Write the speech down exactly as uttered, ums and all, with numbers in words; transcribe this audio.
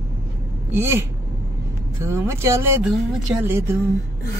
ये धूम चले धूम चले धूम।